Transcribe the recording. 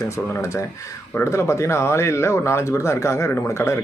சொல்லணும்னு நினச்சேன். ஒரு இடத்துல பார்த்தீங்கன்னா ஆளே இல்லை, ஒரு 4-5 பேர் தான் இருக்காங்க, 2-3 கடை.